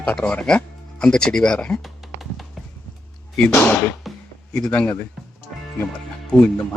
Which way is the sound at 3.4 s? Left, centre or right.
Centre.